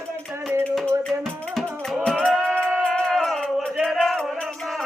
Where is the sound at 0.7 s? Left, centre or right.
Centre.